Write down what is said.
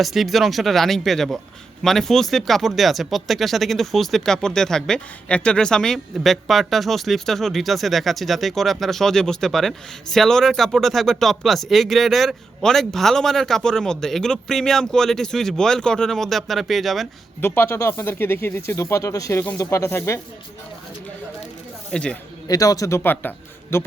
স্লিভসের অংশটা রানিং পেয়ে যাবো, মানে ফুল স্লিভ কাপড় দেওয়া আছে, প্রত্যেকটার সাথে কিন্তু ফুল স্লিভ কাপড় দেওয়া থাকবে। একটা ড্রেস আমি ব্যাক পার্টটা সহ স্লিভসটা সহ ডিটেলসে দেখাচ্ছি যাতে করে আপনারা সহজে বুঝতে পারেন। স্যালোয়ারের কাপড়টা থাকবে টপ ক্লাস এ গ্রেডের, অনেক ভালো মানের কাপড়ের মধ্যে। এগুলো premium quality Swiss voile কটনের মধ্যে আপনারা পেয়ে যাবেন। দোপাট্টাটাও আপনাদেরকে দেখিয়ে দিচ্ছি, দোপাট্টাটা সেরকম দোপাট্টা থাকবে। এই যে এটা হচ্ছে দোপাট্টা।